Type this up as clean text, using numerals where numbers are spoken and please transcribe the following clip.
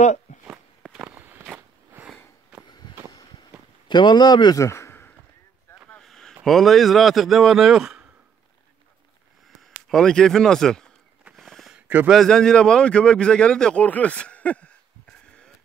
Kemal ne yapıyorsun? Vallahi rahatlık, ne var ne yok. Halın keyfin nasıl? Köpeğe zincirle bağlı mı? Köpek bize gelir de korkuyoruz.